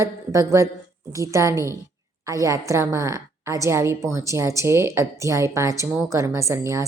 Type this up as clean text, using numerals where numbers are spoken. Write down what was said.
ભગવદ્ ગીતાની આ યાત્રામાં આજે આવી પહોંચ્યા છે અધ્યાય પાંચમો, કર્મ સંન્યાસ.